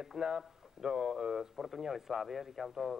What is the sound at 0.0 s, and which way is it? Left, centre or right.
A man's voice, centre.